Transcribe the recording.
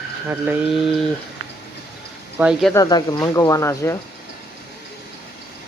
એટલે એ ભાઈ કહેતા હતા કે મંગાવવાના છે.